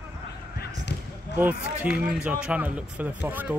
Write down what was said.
Both teams are trying to look for the first goal.